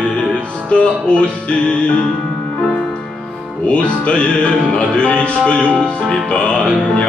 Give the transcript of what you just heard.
Чиста осінь, устає над річкою світання.